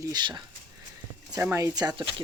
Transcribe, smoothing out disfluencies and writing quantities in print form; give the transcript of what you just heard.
Ліша. Ця має цяточки.